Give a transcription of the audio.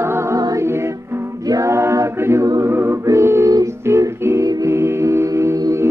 Як любить тільки він.